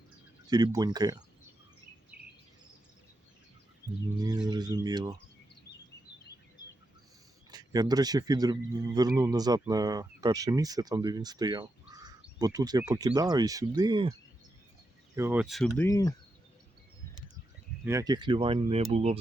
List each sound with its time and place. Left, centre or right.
0.5 s speech: centre
4.2 s speech: centre
7.5 s speech: centre
15.1 s speech: centre
15.9 s speech: centre
17.8 s speech: centre